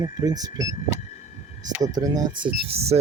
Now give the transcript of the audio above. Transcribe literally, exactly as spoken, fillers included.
Ну, в принципі, сто тринадцять, все.